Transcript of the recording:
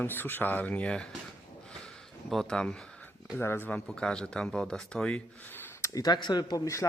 Suszarnię, bo tam, zaraz wam pokażę, tam woda stoi. I tak sobie pomyślałem,